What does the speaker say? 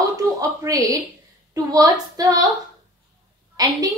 To operate towards the ending.